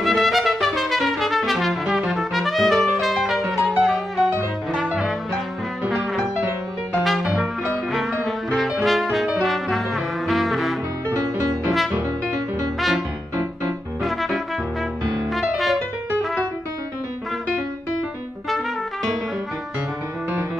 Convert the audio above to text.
(no speech)